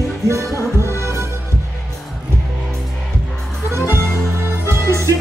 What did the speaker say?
Te amaba.